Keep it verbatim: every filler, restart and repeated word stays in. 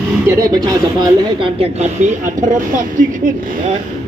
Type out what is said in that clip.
จะได้ประชาสัมพันธ์และให้การแข่งขันมีอรรถรสมากยิ่งขึ้นนะ